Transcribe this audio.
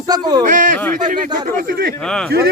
हा.